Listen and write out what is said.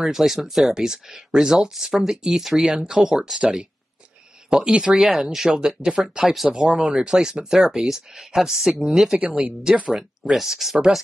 Replacement therapies, results from the E3N cohort study. Well, E3N showed that different types of hormone replacement therapies have significantly different risks for breast